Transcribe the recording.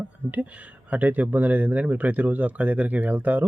అంటే అటైతే ఇబ్బంది లేదు, ఎందుకంటే మీరు ప్రతిరోజు అక్క దగ్గరికి వెళ్తారు.